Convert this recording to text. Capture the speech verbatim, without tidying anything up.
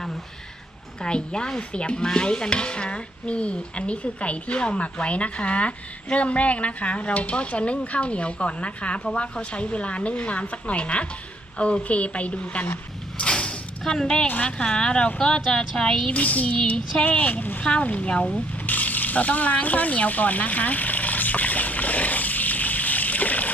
ไก่ย่างเสียบไม้กันนะคะ นี่อันนี้คือไก่ที่เราหมักไว้นะคะ เริ่มแรกนะคะ เราก็จะนึ่งข้าวเหนียวก่อนนะคะ เพราะว่าเขาใช้เวลานึ่งนานสักหน่อยนะ โอเคไปดูกัน ขั้นแรกนะคะ เราก็จะใช้วิธีแช่ข้าวเหนียว เราต้องล้างข้าวเหนียวก่อนนะคะ